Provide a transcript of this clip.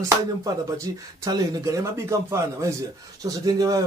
Saine mufana pachi talent, garai mabika mufana, maiziya. So zvetenge.